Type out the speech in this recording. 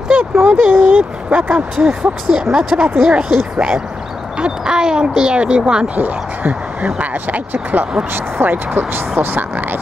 Good morning. Welcome to Foxy at Motorland here at Heathrow. And I am the only one here. Well, it's 8 o'clock, which is 8 o'clock for sunrise.